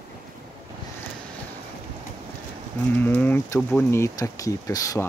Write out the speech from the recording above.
Muito bonito aqui, pessoal.